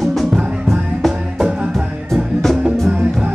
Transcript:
I.